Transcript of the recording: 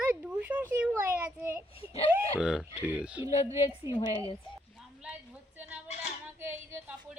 200 সিম হয়ে গেছে। হ্যাঁ, ঠিক আছে। কিলো দুয়েক সিম হয়ে গেছে। গামলায় ধরছে না বলে আমাকে এই যে কাপড়।